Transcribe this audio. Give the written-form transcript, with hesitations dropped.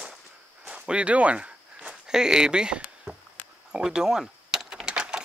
What are you doing? Hey, Abby. How we doing?